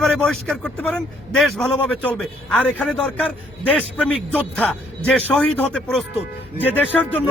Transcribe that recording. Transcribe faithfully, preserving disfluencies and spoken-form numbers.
বহিষ্কার করতে পারেন, দেশ ভালোভাবে চলবে। আর এখানে দরকার দেশপ্রেমিক যোদ্ধা, যে শহীদ হতে প্রস্তুত, যে দেশের জন্য।